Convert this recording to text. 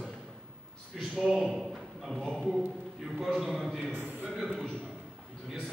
S pištolom na boku i u kožnom mantilu. To je bio Tuđman. I to nije